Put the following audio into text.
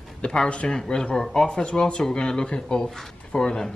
The power steering reservoir off as well, so we're going to look at all four of them.